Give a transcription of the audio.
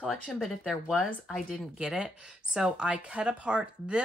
Collection, but if there was, I didn't get it. So I cut apart this.